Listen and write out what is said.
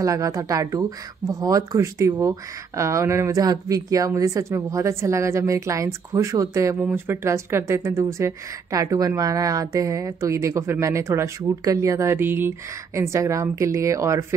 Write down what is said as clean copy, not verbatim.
लगा था टैटू, बहुत खुश थी वो। उन्होंने मुझे हक भी किया। मुझे सच में बहुत अच्छा लगा जब मेरे क्लाइंट्स खुश होते हैं, वो मुझ पर ट्रस्ट करते हैं, इतने दूर से टैटू बनवाना आते हैं। तो ये देखो, फिर मैंने थोड़ा शूट कर लिया था रील इंस्टाग्राम के लिए और फिर।